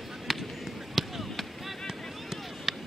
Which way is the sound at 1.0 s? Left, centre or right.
Centre.